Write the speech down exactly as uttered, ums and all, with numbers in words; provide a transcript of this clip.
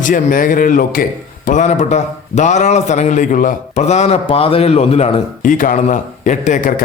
മേഖലകളിലൊക്കെ പ്രധാനപ്പെട്ട ധാരാളം സ്ഥലങ്ങളിലേക്കുള്ള പ്രധാന പാതകളിൽ ഒന്നിലാണ് ഈ കാണുന്ന എട്ട് ഏക്കർ.